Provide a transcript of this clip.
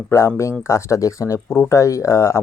Plumbing কাজটা দেখছেন, এই পুরোটাই।